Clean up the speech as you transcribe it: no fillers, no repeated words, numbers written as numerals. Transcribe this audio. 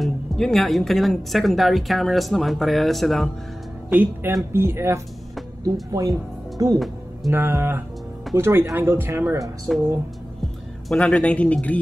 Yun nga, yung kanilang secondary cameras naman, pareha silang 8 MP f2.2 na ultra wide angle camera. So, 119 degree.